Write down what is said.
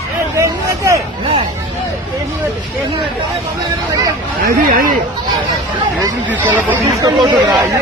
అది. తీసుకెళ్ళకపోతే.